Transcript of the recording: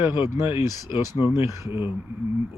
Одна із основних.